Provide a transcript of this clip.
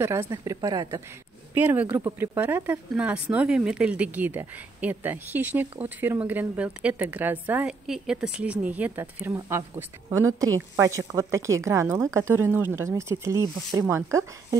Разных препаратов. Первая группа препаратов на основе метальдегида. Это хищник от фирмы Greenbelt, это гроза и это слизнеед от фирмы Август. Внутри пачек вот такие гранулы, которые нужно разместить либо в приманках,